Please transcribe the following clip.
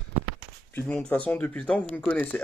Puis bon, de toute façon, depuis le temps, vous me connaissez.